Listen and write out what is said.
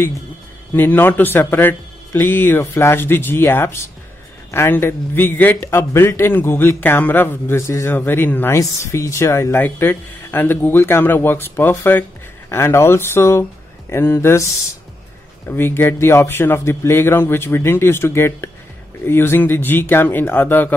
We need not to separately flash the GApps. And we get a built-in Google camera. This is a very nice feature, I liked it. And the Google camera works perfect. And also in this we get the option of the playground, which we didn't used to get using the Gcam in other